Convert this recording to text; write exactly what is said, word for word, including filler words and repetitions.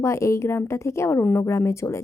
বা এই গ্রামটা থেকে আবার অন্য গ্রামে চলে।